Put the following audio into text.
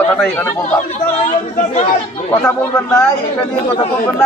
কথাটা এখানে বললাম। কথা বলবেন না, এটা নিয়ে কথা বলবেন না।